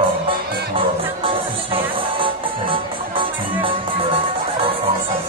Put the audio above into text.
Kuburan Official and J Revolution.